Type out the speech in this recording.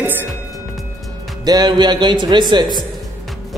Then we are going to reset.